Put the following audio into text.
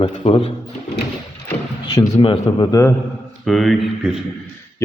Mətbəx. İkinci mərtəbədə böyük bir.